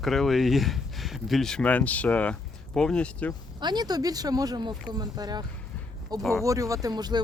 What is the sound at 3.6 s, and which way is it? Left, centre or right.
Speech, centre.